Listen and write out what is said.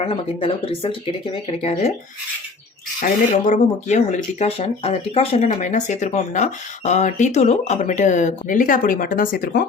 நமக்கு இந்த அளவுக்கு ரிசல்ட் கிடைக்கவே கிடைக்காது. அதேமாதிரி ரொம்ப ரொம்ப முக்கியம் உங்களுக்கு டிகாஷன். அந்த டிகாஷனில் நம்ம என்ன சேர்த்துருக்கோம் அப்படின்னா டீ தூளும் அப்புறமேட்டு நெல்லிக்காய் பொடி மட்டும் தான் சேர்த்துருக்கோம்.